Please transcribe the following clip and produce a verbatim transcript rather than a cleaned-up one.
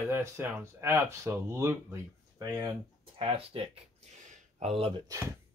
That sounds absolutely fantastic. I love it.